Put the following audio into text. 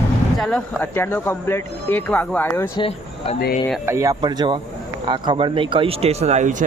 ચાલો, અત્યારનો કમ્પ્લીટ 1 વાગવા આવ્યો છે અને અહીંયા પર જો, આ ખબર નહીં કઈ સ્ટેશન આવ્યું છે.